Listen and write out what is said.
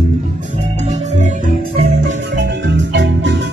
(no speech)